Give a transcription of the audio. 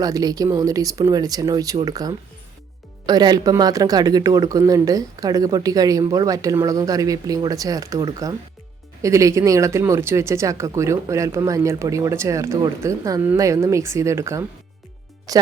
അതിലേക്ക് 3 ടീസ്പൂൺ വെളിച്ചെണ്ണ ഒഴിച്ചു കൊടുക്കാം. ഒരല്പം മാത്രം കടുകിട്ട് കൊടുക്കുന്നുണ്ട്. കടുക് പൊട്ടി കഴിയുമ്പോൾ വറ്റൽമുളകും കറിവേപ്പിലയും കൂടെ ചേർത്ത് കൊടുക്കാം. ഇതിലേക്ക് നീളത്തിൽ മുറിച്ച് വെച്ച ചക്കക്കുരും ഒരല്പം മഞ്ഞൾപ്പൊടിയും കൂടെ ചേർത്ത് കൊടുത്ത് നന്നായി ഒന്ന് മിക്സ് ചെയ്തെടുക്കാം.